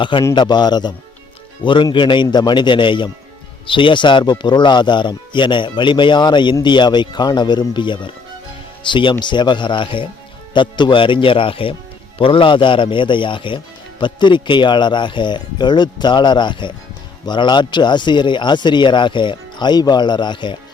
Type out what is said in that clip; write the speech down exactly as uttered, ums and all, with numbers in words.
அகண்ட பாரதம், ஒருங்கிணைந்த மனிதநேயம், சுயசார்பு பொருளாதாரம் என வலிமையான இந்தியாவை காண விரும்பியவர். சுயம் சேவகராக, தத்துவ அறிஞராக, பொருளாதார மேதையாக, பத்திரிகையாளராக, எழுத்தாளராக, வரலாற்று ஆசிரியர் ஆசிரியராக, ஆய்வாளராக.